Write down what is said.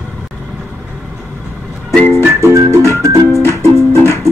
(no speech)